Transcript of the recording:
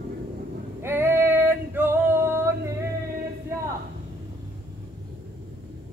Indonesia.